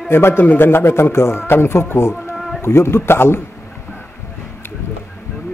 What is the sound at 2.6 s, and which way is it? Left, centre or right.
Speech, left.